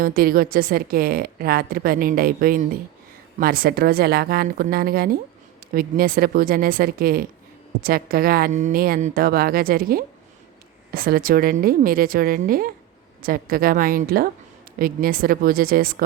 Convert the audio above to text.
తిరిగి వచ్చేసరికి రాత్రి 12 అయిపోయింది. మరుసటి రోజు ఎలాగా అనుకున్నాను కానీ విఘ్నేశ్వర పూజ అనేసరికి చక్కగా అన్నీ ఎంతో బాగా జరిగి, అసలు చూడండి, మీరే చూడండి, చక్కగా మా ఇంట్లో విఘ్నేశ్వర పూజ.